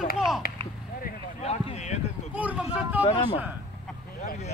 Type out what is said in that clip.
Kurwa, przed tobą!